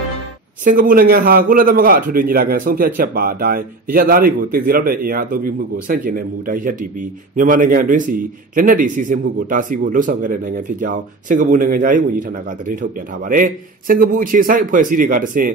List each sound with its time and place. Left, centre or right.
0.7 s a man's voice: right